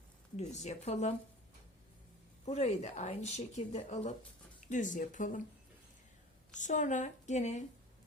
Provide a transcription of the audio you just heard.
Düz yapalım. Burayı da aynı şekilde alıp düz yapalım. Sonra gene.